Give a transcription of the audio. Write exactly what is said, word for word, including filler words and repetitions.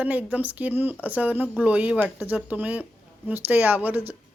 आणि एकदम स्किन असं ना ग्लोई वाटतं जर तुम्ही नुसतं यावर.